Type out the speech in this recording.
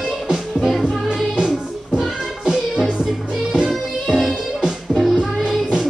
Your Highness, watch you sipping a lean.